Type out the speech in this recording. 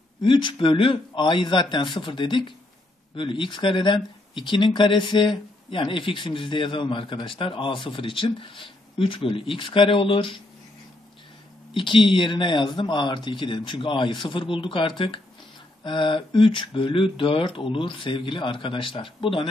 3 bölü a'yı zaten 0 dedik. Bölü x kareden 2'nin karesi, yani fx'imizi de yazalım arkadaşlar. A0 için 3 bölü x kare olur. 2'yi yerine yazdım. A artı 2 dedim. Çünkü a'yı 0 bulduk artık. 3 bölü 4 olur sevgili arkadaşlar. Bu da ne?